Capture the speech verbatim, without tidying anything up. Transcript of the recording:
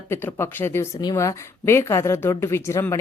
ಪಿತೃಪಕ್ಷ ದಿವಸ ನೀವು ಬೇಕಾದ್ರೆ ದೊಡ್ಡ ವಿಜೃಂಭಣೆ.